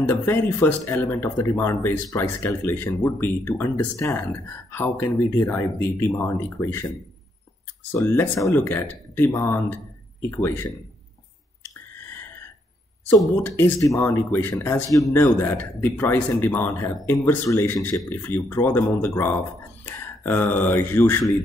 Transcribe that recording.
The very first element of the demand-based price calculation would be to understand how can we derive the demand equation. So let's have a look at demand equation. So what is demand equation? As you know that the price and demand have inverse relationship. If you draw them on the graph, usually